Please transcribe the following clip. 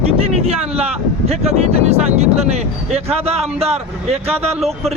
किती निधी आणला हे कधी त्यांनी सांगितलं नाही. एखादा आमदार, एखादा लोकप्रतिनिधी.